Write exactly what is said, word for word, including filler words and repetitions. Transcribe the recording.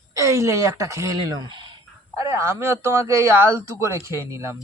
এই লে একটা খেয়ে নিলাম। আরে আমিও তোমাকে এই আলতু করে খেয়ে নিলাম।